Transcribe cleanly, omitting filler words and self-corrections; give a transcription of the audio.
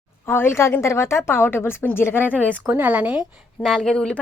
Oil కాగిన తర్వాత పావు టేబుల్ స్పూన్ జీలకర్ర అయితే వేసుకొని అలానే 4-5 ఉల్లిపాయలు.